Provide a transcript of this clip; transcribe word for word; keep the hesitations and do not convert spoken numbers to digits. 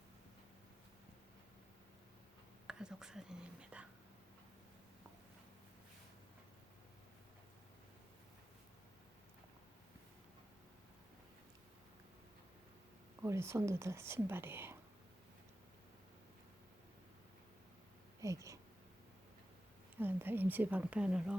가족 사진입니다. 우리 손주들 신발이에요. 애기. 이건 다 임시방편으로.